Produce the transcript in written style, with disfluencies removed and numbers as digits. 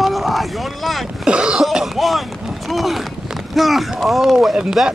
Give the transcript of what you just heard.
On the line. You're on the line. 1, 2. Oh, and that.